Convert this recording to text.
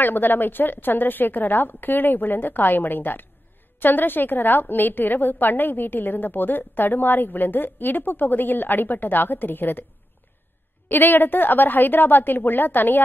முதலமைச்சர் சந்திரசேகர ராவ் கீழே விழுந்து காயமடைந்தார். சந்திரசேகர ராவ் நேற்றிரவு பண்ணை வீட்டில் இருந்தபோது தடுமாறி விழுந்து இடுப்பு பகுதியில் அடிபட்டதாக தெரிகிறது. இதையடுத்து அவர் ஹைதராபாத்தில் உள்ள தனியார்